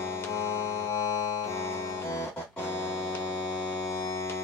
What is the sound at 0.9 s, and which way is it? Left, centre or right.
Music, left.